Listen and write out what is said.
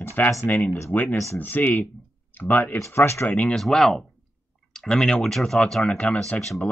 It's fascinating to witness and see, but it's frustrating as well. Let me know what your thoughts are in the comment section below.